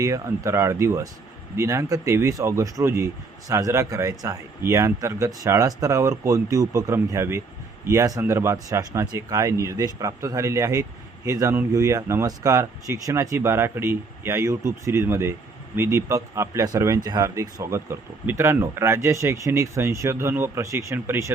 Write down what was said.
अंतराळ दिवस दिनांक 23 ऑगस्ट रोजी साजरा करायचा आहे. या अंतर्गत शाळा स्तरावर कोणते उपक्रम घ्यावेत, या संदर्भात शासनाचे काय निर्देश प्राप्त झालेले आहेत, हे जाणून घेऊया. नमस्कार, शिक्षणाची बाराखडी या यूट्यूब सिरीजमध्ये मी दीपक आपल्या सर्वांचे हार्दिक स्वागत करतो. मित्रांनो, राज्य शैक्षणिक संशोधन व प्रशिक्षण परिषद.